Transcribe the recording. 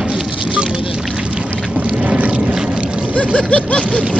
Over there.